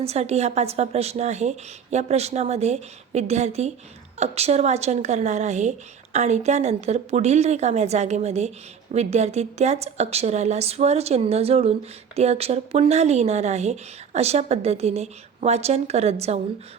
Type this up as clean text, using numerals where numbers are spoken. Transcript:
साठी हा पाचवा प्रश्न आहे. या प्रश्नामध्ये विद्यार्थी अक्षर वाचन करणार आहे आणि त्यानंतर पुढील रिकाम्या जागेमध्ये विद्यार्थी त्याच अक्षराला स्वरचिन्ह जोडून ते अक्षर पुन्हा लिहिणार आहे. अशा पद्धतीने वाचन करत जाऊन.